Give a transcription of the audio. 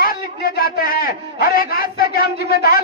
लिख दिए जाते हैं, हर एक हादसे के हम जिम्मेदार।